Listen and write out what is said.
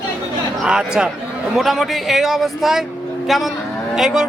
আচ্ছা, তো মোটামুটি এই অবস্থায় কেমন এই গরু?